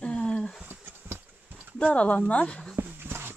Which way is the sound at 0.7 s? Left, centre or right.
Right.